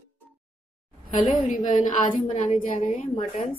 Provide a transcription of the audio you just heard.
Hello everyone, आज हम बनाने जा रहे हैं मटन।